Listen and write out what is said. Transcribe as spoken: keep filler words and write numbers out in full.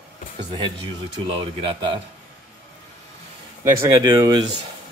because the head's usually too low to get at that. Next thing I do is